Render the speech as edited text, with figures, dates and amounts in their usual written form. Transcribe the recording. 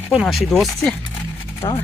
По нашій досці. Та,